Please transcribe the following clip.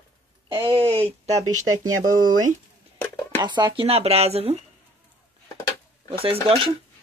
Eita, bistequinha boa, hein? Assar aqui na brasa, viu? Vocês gostam?